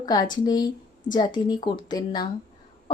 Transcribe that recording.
কাজ নেই যা তিনি করতেন না।